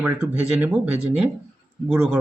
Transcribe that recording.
এবার একটু ভেজে নেব, ভেজে নিয়ে গুঁড়ো করব।